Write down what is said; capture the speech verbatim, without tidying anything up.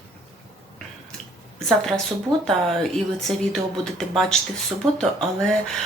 Завтра субота, і ви це відео будете бачити в суботу, але